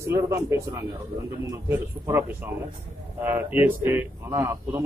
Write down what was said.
சிலர் தான் பேசுகிறாங்க, ஒரு 2-3 பேர் சூப்பராக பேசுவாங்க. டிஎஸ்கே ஆனால் அற்புதமாக.